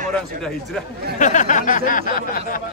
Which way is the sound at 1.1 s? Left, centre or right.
Left.